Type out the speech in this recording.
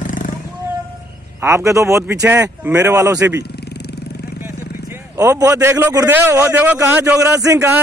आपके तो बहुत पीछे हैं मेरे वालों से भी। ओ बहुत देख लो गुरुदेव, वो देखो कहाँ जोगराज सिंह कहाँ।